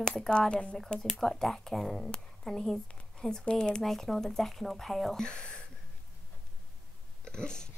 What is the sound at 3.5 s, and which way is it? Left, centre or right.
Speech, centre.